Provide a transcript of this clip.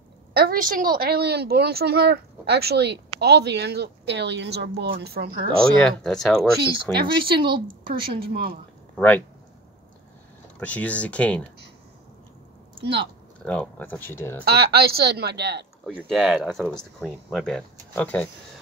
Every single alien born from her, actually, all the aliens are born from her. Oh, yeah, that's how it works with queens. She's every single person's mama. Right. But she uses a cane. No. Oh, I thought she did. I said my dad. Oh, your dad. I thought it was the queen. My bad. Okay.